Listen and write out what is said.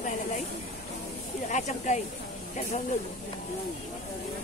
Về lại lấy. Bây giờ 200 cây, cái thôi ngừng.